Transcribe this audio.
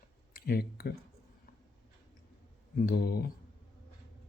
1, 2।